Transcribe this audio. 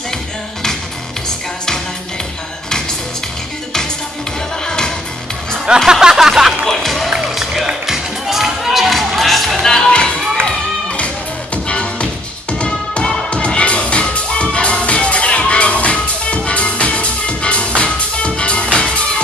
Later, this guy's gonna later. He says, give you the best of you ever had. What you got? Last but not least, Diva. Work it out, girl.